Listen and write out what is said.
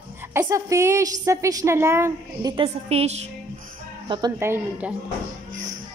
Ay, sa fish! Sa fish na lang. Dito sa fish. Papuntahin mo dyan.